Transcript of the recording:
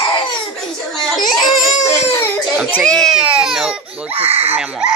I'm taking a picture. No, go kiss for Mama.